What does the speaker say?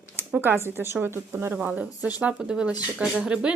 Показуйте, що ви тут понаривали. Зайшла, подивилася, що каже, гриби.